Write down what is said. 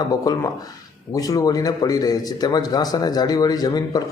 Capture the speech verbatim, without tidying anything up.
બખોલમાં ગૂંચળું વળીને પડી રહે છે. તેમજ ઘાસ અને ઝાડીવાળી જમીન પર.